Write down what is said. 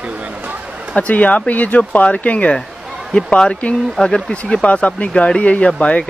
अच्छा, यहाँ पे ये जो पार्किंग है, ये पार्किंग अगर किसी के पास अपनी गाड़ी है या बाइक।